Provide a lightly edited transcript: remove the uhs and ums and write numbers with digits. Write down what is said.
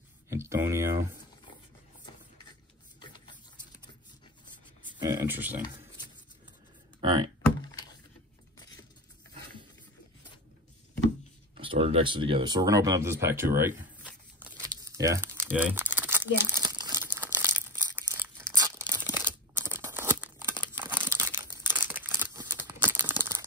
Antonio. Yeah, interesting. All right. Starter decks are together. So we're going to open up this pack too, right? Yeah? Yeah? Yeah.